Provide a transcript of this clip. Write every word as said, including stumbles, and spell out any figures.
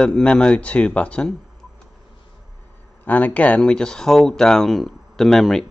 Memo two button, and again we just hold down the memory.